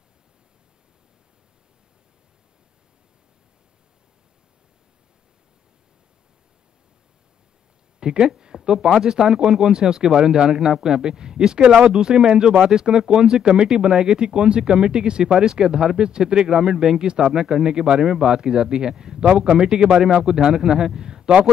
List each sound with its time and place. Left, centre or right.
8.0 s speech: centre